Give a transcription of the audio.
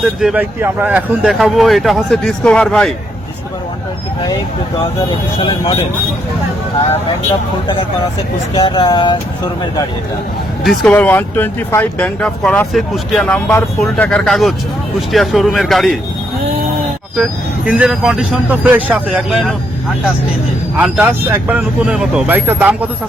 যে বাইকটি আমরা এখন দেখাবো, এটা হচ্ছে ডিসকভার ভাই। ডিসকভার 125, 2021 সালের মডেল, আর ব্যাংক ফুল টাকা করা আছে, কুষ্টিয়ার শোরুমের গাড়ি এটা। Discover 125, bank draft করা আছে, কুষ্টিয়া নাম্বার, ফুল টাকার কাগজ, কুষ্টিয়া শোরুমের গাড়ি আছে। ইঞ্জিনের কন্ডিশন তো ফ্রেশ আছে একবারে। Untouched engine. Untouch, একবারে নতুনের মতো। বাইকটার দাম কত?